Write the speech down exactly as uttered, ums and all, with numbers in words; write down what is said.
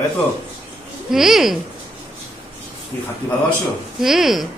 তাই তো? হুম। তুমি খাটতে ভালোবাসো? হুম।